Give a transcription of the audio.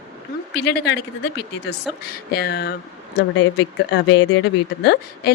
പിന്നീട് കാണിക്കുന്നത് പിറ്റേ ദിവസം നമ്മുടെ വേദയുടെ വീട്ടിൽ നിന്ന്.